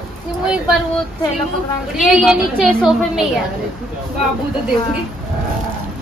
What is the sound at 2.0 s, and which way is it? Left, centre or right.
A woman's voice, centre.